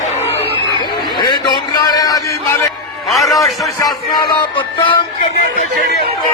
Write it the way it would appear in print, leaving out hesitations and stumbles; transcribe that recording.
हे डोंगराळे आणि माले महाराष्ट्र शासनाला बदनाम करण्याचं षडयंत्र.